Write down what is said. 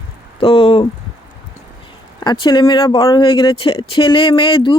তো আর ছেলেমেয়েরা বড় হয়ে গেলে, ছেলে মেয়ে দু